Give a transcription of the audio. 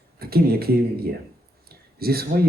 Таким, який він є. Зі своєї.